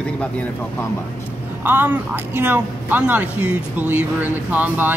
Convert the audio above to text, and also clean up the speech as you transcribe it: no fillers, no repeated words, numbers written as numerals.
You think about the NFL Combine? You know, I'm not a huge believer in the Combine.